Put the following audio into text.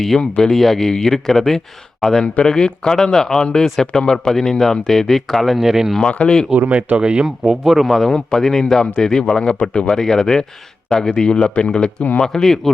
வெளியாகி இருக்கிறது. அதன் பிறகு கடந்த ஆண்டு செப்டம்பர் 15ஆம் தேதி கலைஞரின் மகளிர் உரிமை தொகையும் ஒவ்வொரு மாதமும் 15ஆம் தேதி வழங்கப்பட்டு வருகிறது. தகுதியுள்ள பெண்களுக்கு மகளிர்